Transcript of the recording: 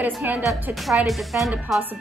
His hand up to try to defend a possible.